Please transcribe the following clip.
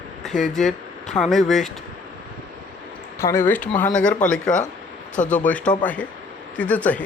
हे जे ठाणे वेस्ट महानगरपालिकाचा जो बसस्टॉप आहे तिथेच आहे.